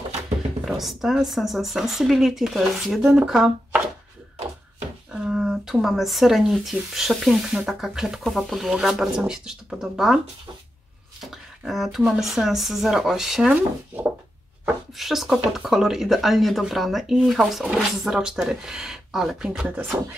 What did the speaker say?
Proste. Sense and Sensibility to jest jedynka. Tu mamy Serenity, przepiękna taka klepkowa podłoga, bardzo mi się też to podoba. Tu mamy Sense 08. Wszystko pod kolor idealnie dobrane i House of Roses 04. Ale piękne te są.